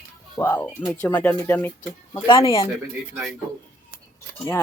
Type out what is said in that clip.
Wow, medyo madami-dami to. Magkano yan? 7892. Yan.